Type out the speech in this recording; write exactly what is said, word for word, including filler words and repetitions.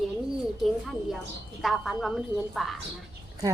มีเก๋งคันเดียวที่ตาฝันว่ามันเหินป่านะ ค่